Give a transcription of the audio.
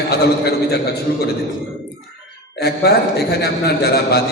আদালত কেন বিচার কাজ শুরু করে দিল? একবার এখানে আপনার যারা বাদী।